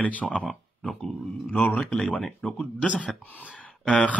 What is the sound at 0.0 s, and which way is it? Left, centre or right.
Speech, left.